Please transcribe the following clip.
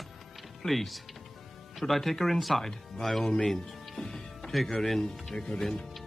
Please, should I take her inside? By all means. Take her in, take her in.